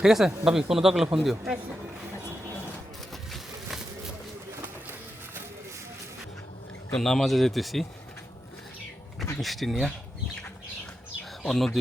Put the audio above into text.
ঠিক আছে ভাবি, কোনো দরকার ফোন দিও। তো নামাজে যেতেছি মিষ্টি নিয়ে, অন্য।